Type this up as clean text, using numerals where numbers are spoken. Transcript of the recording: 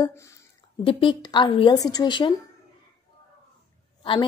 Depict a real situation?